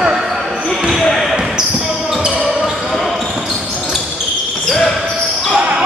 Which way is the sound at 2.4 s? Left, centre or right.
Centre.